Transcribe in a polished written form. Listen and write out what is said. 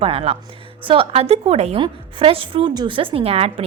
பண்ணலாம். ஸோ அது கூடயும் fresh fruit juices நீங்கள் ஆட் பண்ணி.